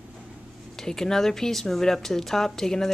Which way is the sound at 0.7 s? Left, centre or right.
Centre.